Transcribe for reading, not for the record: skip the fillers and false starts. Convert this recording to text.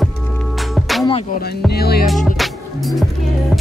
Oh my god, I nearly actually.